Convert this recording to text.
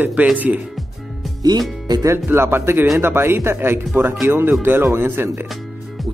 Especie. Y esta es la parte que viene tapadita, por aquí donde ustedes lo van a encender.